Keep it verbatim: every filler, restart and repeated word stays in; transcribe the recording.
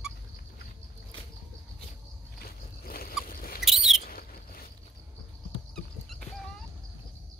(no speech)